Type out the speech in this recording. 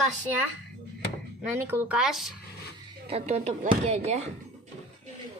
Kulkasnya. Nah, ini kulkas. Kita tutup lagi aja.